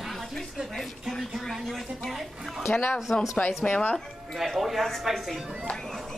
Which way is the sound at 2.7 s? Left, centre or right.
Left.